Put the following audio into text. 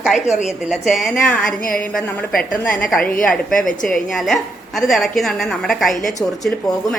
കൈ ചൊറിയത്തില്ല. ചേന അരിഞ്ഞു കഴിയുമ്പോൾ നമ്മൾ പെട്ടെന്ന് തന്നെ കഴുകി അടുപ്പേ വെച്ച് കഴിഞ്ഞാൽ അത് തിളയ്ക്കുന്നുണ്ടെങ്കിൽ നമ്മുടെ കയ്യിലെ ചൊറിച്ചിൽ പോകും.